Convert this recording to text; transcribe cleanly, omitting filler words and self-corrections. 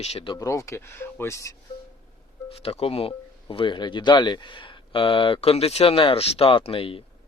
Добровки ось в такому вигляді. Далі кондиціонер штатний.